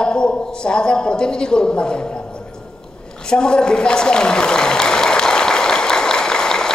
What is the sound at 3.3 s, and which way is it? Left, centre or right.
Applause, centre.